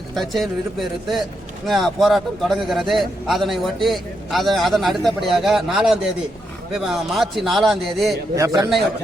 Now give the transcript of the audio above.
தற்செயல் விடுப்பு எடுத்து போராட்டம் தொடங்குகிறது. அதனை ஒட்டி அதன் அடுத்தபடியாக 4ஆம் தேதி மார்ச் 4ஆம் தேதி சென்னை.